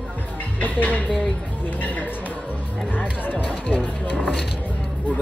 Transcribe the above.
But they were very gamey to me, and I just don't like that gamey. Well,